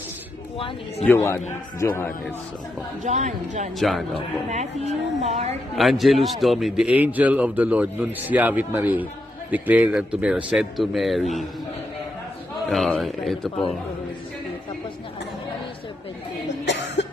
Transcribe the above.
One is Johannes. Johannes. Opo. John. John, opo. Matthew, Mark, Angelus Domini, the angel of the Lord, Nunciavit Maria, declared unto Mary, said to Mary. Ito po. Tapos na ano yung serpentine.